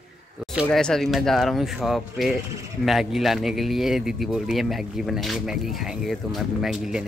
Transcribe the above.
तो so guys अभी मैं जा रहा हूँ शॉप पे मैगी लाने के लिए। दीदी बोल रही है मैगी बनाएंगे, मैगी खाएंगे, तो मैं अभी मैगी लेने।